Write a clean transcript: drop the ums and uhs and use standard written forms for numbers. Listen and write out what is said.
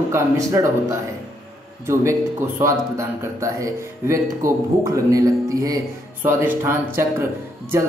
का मिश्रण होता है जो व्यक्ति को स्वाद प्रदान करता है। व्यक्ति को भूख लगने लगती है। स्वाधिष्ठान चक्र जल।